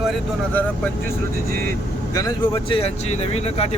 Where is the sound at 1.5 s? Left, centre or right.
Right.